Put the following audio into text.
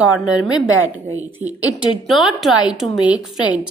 Corner में बैठ गई थी। It did not try to make friends.